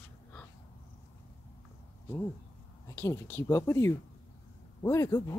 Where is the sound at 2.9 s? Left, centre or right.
Centre.